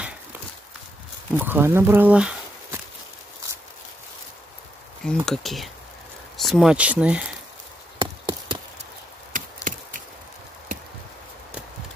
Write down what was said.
Мха набрала. Ну, какие смачные.